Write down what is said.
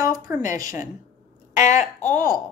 Permission at all.